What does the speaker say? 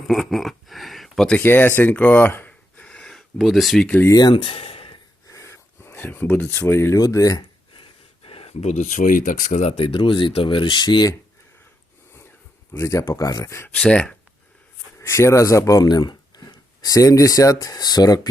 Потихесенько буде свій клієнт, будуть свої люди, будуть свої, так сказати, друзі, товариші. Життя покаже. Все. Ще раз запомним. 70, 45.